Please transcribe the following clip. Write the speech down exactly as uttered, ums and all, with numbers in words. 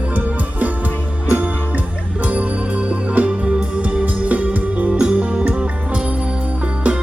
(no speech)